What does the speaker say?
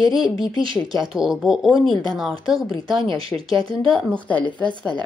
Yeri BP şirkəti olub. O 10 ildən artıq Britaniya şirkətində müxtəlif vəzifələr.